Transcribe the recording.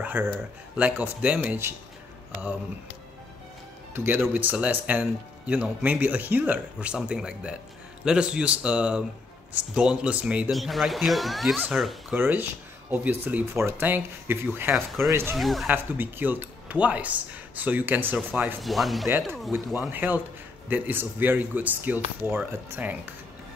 Her lack of damage together with Celeste and, you know, maybe a healer or something like that. Let us use Dauntless Maiden right here. It gives her courage. Obviously, for a tank, if you have courage, you have to be killed twice, so you can survive one death with one health. That is a very good skill for a tank.